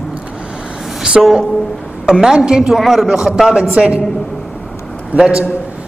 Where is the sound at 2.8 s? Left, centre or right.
Centre.